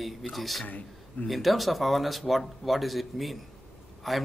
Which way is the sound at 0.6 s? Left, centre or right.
Left.